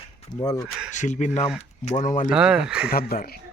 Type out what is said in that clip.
বল, শিল্পীর নাম বনমালী কুঠারদার।